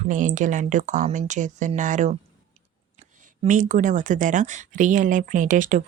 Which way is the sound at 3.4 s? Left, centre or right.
Right.